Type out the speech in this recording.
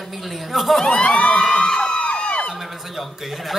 ไม่เลี้ยง ทำไมมันสยองกรี๋ขนาด